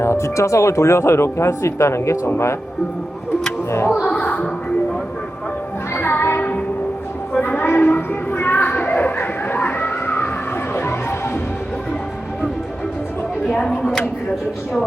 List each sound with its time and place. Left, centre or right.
0.0 s speech: left
4.0 s music: left
5.9 s music: left
7.4 s a sound: left
13.5 s chopping: centre